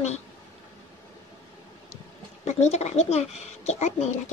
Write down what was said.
Nè. Bật mí cho các bạn biết nha, cái ớt này là.